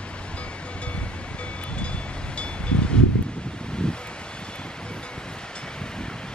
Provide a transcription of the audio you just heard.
(no speech)